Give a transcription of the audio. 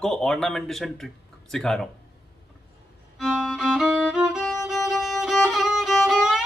को ornamentation trick सिखा रहा हूं।